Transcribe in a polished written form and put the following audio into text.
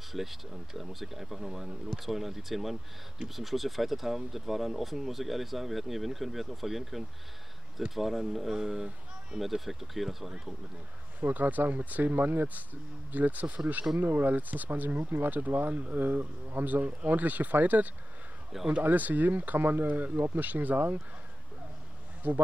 Schlecht. Und da muss ich einfach nochmal ein Lob zollen an die 10 Mann, die bis zum Schluss gefightet haben. Das war dann offen, muss ich ehrlich sagen. Wir hätten gewinnen können, wir hätten auch verlieren können. Das war dann im Endeffekt okay, dass wir den Punkt mitnehmen. Ich wollte gerade sagen, mit 10 Mann jetzt die letzte Viertelstunde oder letzten 20 Minuten, was das waren, haben sie ordentlich gefightet und alles gegeben, kann man überhaupt nicht gegen sagen. Wobei